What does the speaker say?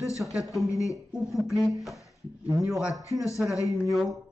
2 sur 4 combinés ou couplés. Il n'y aura qu'une seule réunion.